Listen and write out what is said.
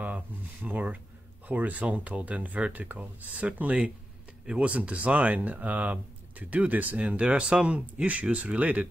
more horizontal than vertical. Certainly it wasn't designed to do this, and there are some issues related.